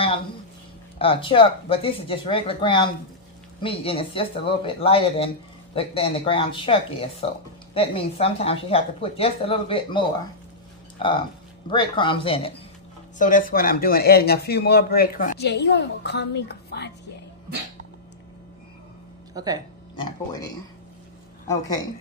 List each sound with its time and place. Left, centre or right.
0.9 s a woman's voice: centre; by 16.9 s left
19.3 s speech: centre
20.0 s a woman's voice: centre
21.5 s a woman's voice: centre